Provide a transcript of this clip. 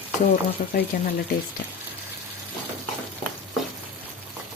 ചോറിനൊക്കെ കഴിക്കാൻ നല്ല ടേസ്റ്റാണ്.